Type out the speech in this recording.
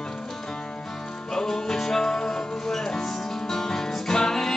Oh, witch of the West is cunning.